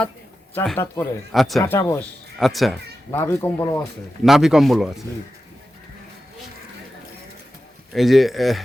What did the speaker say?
চার দাঁত করে। আচ্ছা। কাঁচা বয়স। আচ্ছা। নাভি কম্বলও আছে। নাভি কম্বলও আছে। এই যে।